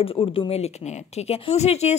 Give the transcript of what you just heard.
उर्दू में लिखने हैं, ठीक है। दूसरी चीज़।